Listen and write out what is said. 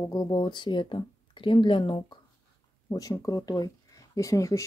Голубого цвета. Крем для ног. Очень крутой. Есть у них еще.